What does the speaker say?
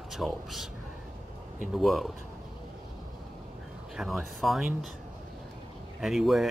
Laptops in the world. Can I find anywhere?